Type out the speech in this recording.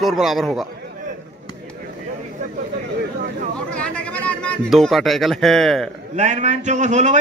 Score बराबर होगा। 2 का टैकल है। लाइनमैन चौका 16।